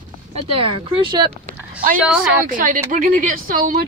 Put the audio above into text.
Right there, cruise ship. I am so excited. We're gonna get so much.